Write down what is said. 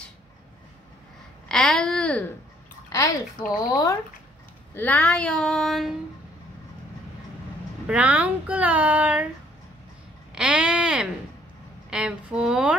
L, L for lion. Brown color. M, M for